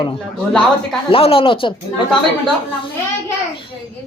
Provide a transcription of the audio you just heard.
लावा ते काय? लाव लाव लाव, चल. हो, थांब एक मिनिट.